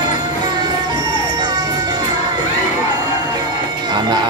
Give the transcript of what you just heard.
Anak.